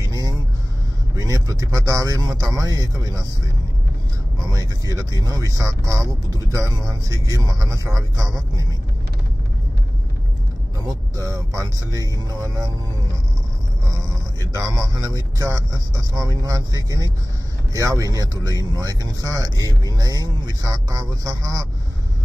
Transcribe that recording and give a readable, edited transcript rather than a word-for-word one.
විනය ප්‍රතිපදාවෙන්ම තමයි ඒක වෙනස් වෙන්නේ. මම ඒක කියලා තියෙනවා, විසාකාව බුදුරජාණන් වහන්සේගේ මහාන ශ්‍රාවිකාවක් නෙමෙයි. නමුත් පන්සලේ ඉන්නවා නම් එදා මහාන වෙච්ච ස්වාමින් වහන්සේ කෙනෙක්, එයා විනය තුල ඉන්නවා. ඒක නිසා ඒ විනයෙන් විසාකාව සහ